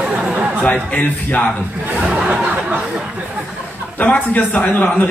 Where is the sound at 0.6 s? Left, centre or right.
Left.